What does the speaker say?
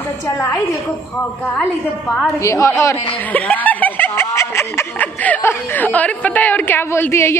तो चलाई देखो भौकाल इधर बाहर। ये और पता है और क्या बोलती है ये?